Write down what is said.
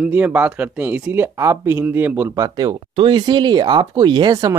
हिंदी में बात करते हैं, इसीलिए आप भी हिंदी में बोल पाते हो। तो इसीलिए आपको यह समझ।